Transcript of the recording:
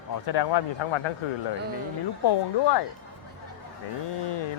อ๋อแสดงว่ามีทั้งวันทั้งคืนเลยนี่มีลูกโป่งด้วย นี่